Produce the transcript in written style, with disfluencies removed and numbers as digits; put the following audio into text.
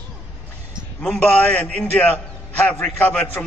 Mumbai and India have recovered from